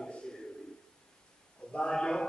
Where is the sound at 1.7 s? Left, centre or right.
Left.